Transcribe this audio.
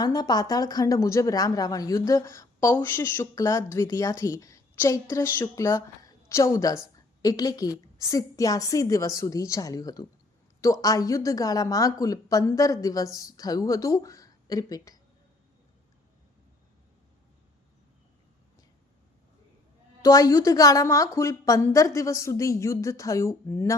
પાતાળખંડ મુજબ રામ રાવણ યુદ્ધ પૌષ શુક્લ દ્વિતીયાથી ચૈત્ર શુક્લ ચૌદસ એટલે કે 87 દિવસ સુધી ચાલ્યું હતું. તો આ યુદ્ધ ગાળામાં કુલ 15 દિવસ થયું હતું. રિપીટ. તો આ યુદ્ધ ગાળામાં કુલ 15 દિવસ સુધી યુદ્ધ થયું ન.